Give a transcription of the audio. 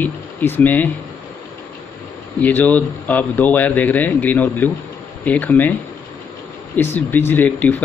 इसमें ये जो आप दो वायर देख रहे हैं, ग्रीन और ब्लू, एक हमें इस ब्रिज